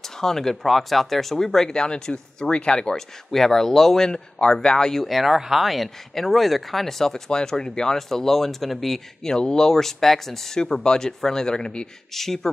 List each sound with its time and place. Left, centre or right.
0.2 s speech: centre
3.3 s speech: centre
12.1 s speech: centre